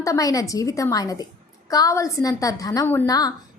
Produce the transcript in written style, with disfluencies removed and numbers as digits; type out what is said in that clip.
జీవితం ఆయనది. కావలసినంత ధనం ఉన్నా